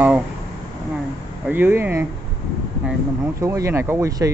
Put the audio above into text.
Ở dưới này mình không xuống, ở dưới này có QC.